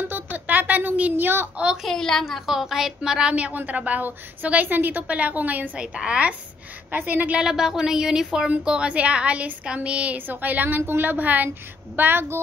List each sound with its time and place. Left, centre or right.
0.1 s a sound: right
1.8 s a woman's voice: centre
2.2 s a woman's voice: centre; by 5.7 s right
5.8 s a woman's voice: centre
6.9 s a woman's voice: right
7.3 s a woman's voice: centre; by 11.5 s right
12.0 s speech: right